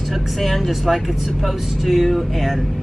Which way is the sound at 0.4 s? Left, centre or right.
Centre.